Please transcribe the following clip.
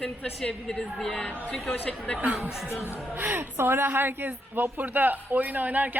Seni taşıyabiliriz diye. Çünkü o şekilde kalmıştın. Sonra herkes vapurda oyun oynarken.